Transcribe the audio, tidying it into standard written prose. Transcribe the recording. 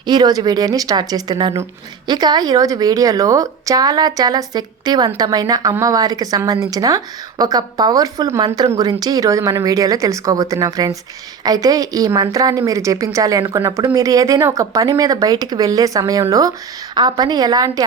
ఈరోజు వీడియోని స్టార్ట్ చేస్తున్నాను. ఇక ఈరోజు వీడియోలో చాలా చాలా శక్తివంతమైన అమ్మవారికి సంబంధించిన ఒక పవర్ఫుల్ మంత్రం గురించి ఈరోజు మనం వీడియోలో తెలుసుకోబోతున్నాం ఫ్రెండ్స్. అయితే ఈ మంత్రాన్ని మీరు జపించాలి అనుకున్నప్పుడు మీరు ఏదైనా ఒక పని మీద బయటికి వెళ్ళే సమయంలో ఆ పని ఎలాంటి